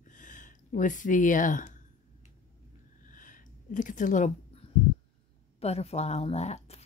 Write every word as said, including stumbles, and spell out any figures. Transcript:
With the, uh, look at the little butterfly on that.